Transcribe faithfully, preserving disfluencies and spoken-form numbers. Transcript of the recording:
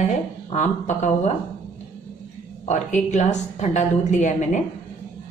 है आम पका हुआ और एक गिलास ठंडा दूध लिया है मैंने।